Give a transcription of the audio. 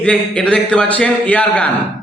এটা দেখতে পাচ্ছেন এয়ার গান।